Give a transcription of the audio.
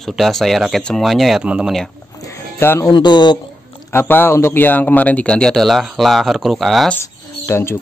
Sudah saya rakit semuanya ya teman-teman ya. Dan untuk yang kemarin diganti adalah laher kruk as dan juga.